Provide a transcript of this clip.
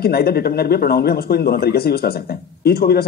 कि neither determiner भी pronoun भी हम उसको इन दोनों तरीके से यूज कर सकते हैं। ईच को भी कर।